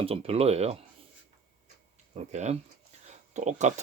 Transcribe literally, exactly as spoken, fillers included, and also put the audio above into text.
좀 별로예요. 이렇게 똑같은.